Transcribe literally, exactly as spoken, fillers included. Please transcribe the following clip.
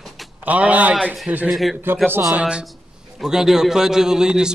All right, here's here, a couple signs. We're gonna do our Pledge of Allegiance.